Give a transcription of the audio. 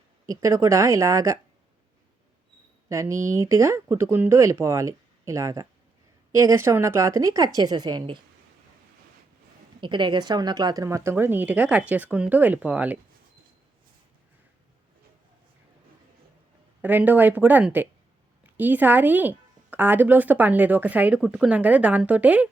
ఇక్కడ కూడా ఇలాగా నీట్గా కుట్టుకుంటూ వెళ్ళిపోవాలి. ఇలాగా ఎగస్ట్రా ఉన్న క్లాత్ని కట్ చేసేసేయండి. ఇక్కడ ఎగస్ట్రా ఉన్న క్లాత్ని మొత్తం కూడా నీట్గా కట్ చేసుకుంటూ వెళ్ళిపోవాలి. రెండో వైపు కూడా అంతే. ఈసారి ఆది బ్లౌజ్తో పని లేదు, ఒక సైడ్ కుట్టుకున్నాం కదా దాంతోటే.